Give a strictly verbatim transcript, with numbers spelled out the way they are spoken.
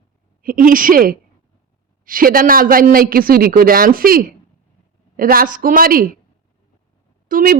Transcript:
ইসে সেটা না জান নাই কি চুরি করে আনছি? রাজকুমারী, তুমি।